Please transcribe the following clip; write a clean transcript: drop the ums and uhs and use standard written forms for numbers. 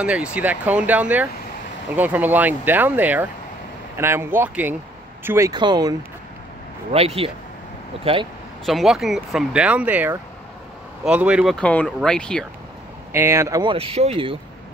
There, you see that cone down there? I'm going from a line down there, and I'm walking to a cone right here, okay? So I'm walking from down there all the way to a cone right here. And I want to show you.